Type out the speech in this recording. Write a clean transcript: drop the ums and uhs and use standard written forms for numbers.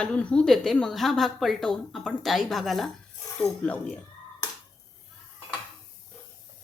घालून होऊ देते, मग हा भाग पलटवून आपण त्याही भागाला तूप लावूया.